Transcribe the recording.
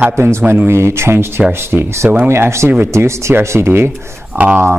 Happens when we change TRCD. So when we actually reduce TRCD,